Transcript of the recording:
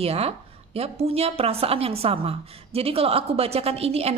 Ya punya perasaan yang sama. Jadi kalau aku bacakan ini.